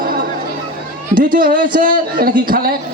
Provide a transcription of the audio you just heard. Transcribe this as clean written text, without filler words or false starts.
দ্বিতীয় হয়েছে এটা কি খালেক?